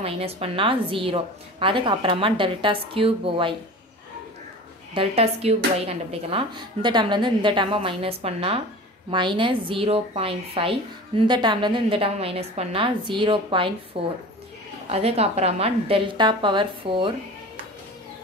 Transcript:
Minus பண்ணால் 0. அதுக்கப்புறமா delta cube y கண்டுபிடிக்கலாம். இந்த டேர்ம்லேருந்து இந்த டேர்மை மைனஸ் பண்ணால் -0.5. இந்த டேர்ம்லேருந்து இந்த டேர்மை மைனஸ் பண்ணால் 0.4. அதுக்கப்புறமா delta power 4.